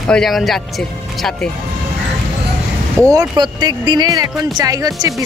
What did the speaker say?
ওই যেমন যাচ্ছে সাথে। ওর প্রত্যেক দিনের এখন চাই হচ্ছে।